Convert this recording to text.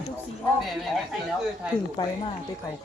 เพิ่งไปมาไปเขา